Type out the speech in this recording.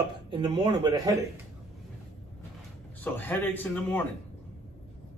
Up in the morning with a headache. So headaches in the morning.